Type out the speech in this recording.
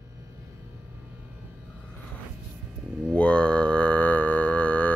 Word.